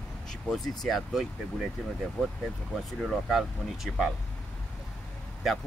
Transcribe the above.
Și poziția 2 pe buletinul de vot pentru Consiliul Local Municipal. De acum